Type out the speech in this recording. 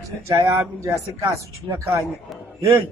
Inja yami, inja yasekasi, uJunior Khanye. Hey.